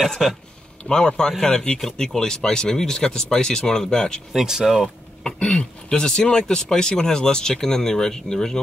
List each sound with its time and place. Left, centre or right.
0.2 s speech: centre
0.8 s speech: centre
4.3 s speech: centre
5.2 s speech: centre